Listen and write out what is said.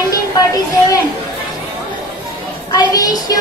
1947. I wish you.